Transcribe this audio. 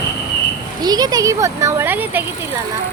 ಹೀಗೆ ತೆಗಿಬೋದು, ನಾವು ಒಳಗೆ ತೆಗಿತಿಲ್ಲಲ್ಲ.